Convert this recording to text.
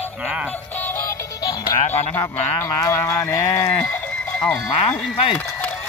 มา หมาก่อนนะครับ หมา มา มา มาเนี่ย เอ้า หมาวิ่งไป